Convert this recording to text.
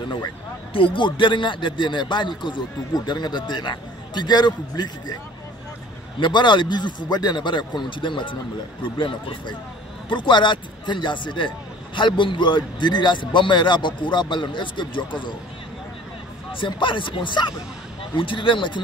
Na wai Togo derŋa da dena bani ko zo Togo derŋa da dena ti guerre publique ge ne bara le bizu fu ba dena bara kono ti den matina mala problème na korfai. Pourquoi ra tanja se de hal bongo diri ras ba mai ra ba kura balon? Est-ce que jokozo c'est pas responsable? On ti den matina.